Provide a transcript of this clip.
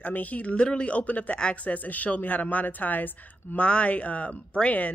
I mean, he literally opened up the access and showed me how to monetize my brand.